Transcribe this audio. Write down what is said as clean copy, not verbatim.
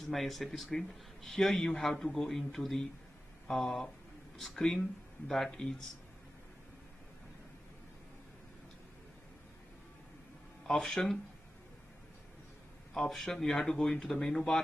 Is my SAP screen. Here you have to go into the screen that is option. You have to go into the menu bar.